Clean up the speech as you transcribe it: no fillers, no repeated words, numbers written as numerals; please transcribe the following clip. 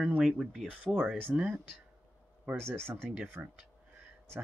Weight would be a 4, isn't it? Or is it something different? It's